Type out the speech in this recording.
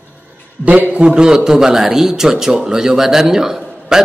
Dek kudo tu balari, cocok lo jo badannyo.